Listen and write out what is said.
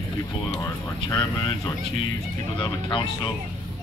People, our chairmen, our chiefs, people down the council.